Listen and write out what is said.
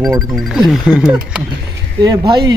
Vote दूंगा। ए भाई।